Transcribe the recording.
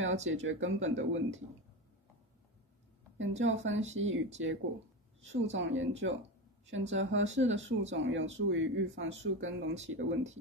没有解决根本的问题。研究分析与结果。树种研究，选择合适的树种有助于预防树根隆起的问题。